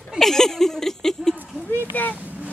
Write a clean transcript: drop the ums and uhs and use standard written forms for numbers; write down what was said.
Bitte.